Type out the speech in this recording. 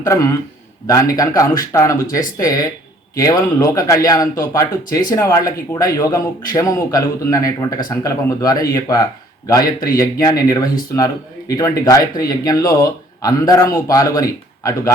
మంత్రం దాన్ని కనుక అనుష్ఠానము చేస్తే కేవలం లోక కళ్యాణంతో పాటు చేసిన వాళ్ళకి కూడా యోగము క్షేమము కలుగుతుందనేటువంటి ఒక సంకల్పము ద్వారా ఈ యొక్క గాయత్రి యజ్ఞాన్ని నిర్వహిస్తున్నారు. ఇటువంటి గాయత్రి యజ్ఞంలో అందరము పాల్గొని అటు.